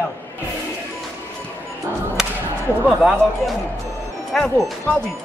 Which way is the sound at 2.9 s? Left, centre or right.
Centre.